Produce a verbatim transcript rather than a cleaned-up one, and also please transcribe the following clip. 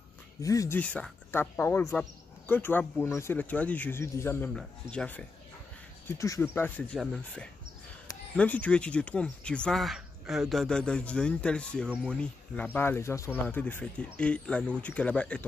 Juste dis ça. Ta parole va, quand tu vas prononcer, là, tu vas dire Jésus déjà même là, c'est déjà fait. Tu touches le plat, c'est déjà même fait. Même si tu veux, tu te trompes, tu vas euh, dans, dans, dans une telle cérémonie, là-bas, les gens sont là en train de fêter et la nourriture qui est là-bas est